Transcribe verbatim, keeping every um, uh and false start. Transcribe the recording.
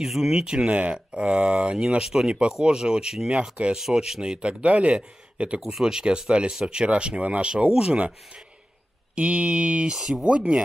Изумительное, э, ни на что не похожее, очень мягкое, сочное и так далее. Это кусочки остались со вчерашнего нашего ужина. И сегодня